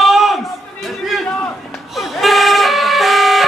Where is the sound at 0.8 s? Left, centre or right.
Centre.